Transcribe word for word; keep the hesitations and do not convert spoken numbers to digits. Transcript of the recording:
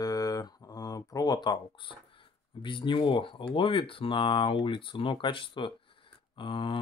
Провод AUX. Без него ловит на улице, но качество